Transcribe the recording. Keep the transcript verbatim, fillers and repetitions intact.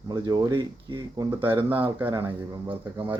നമ്മൾ ജോലിക്ക് കൊണ്ട് തരുന്ന ആൾക്കാരാണെങ്കിൽ, ഇപ്പം ഭർത്താക്കന്മാർ.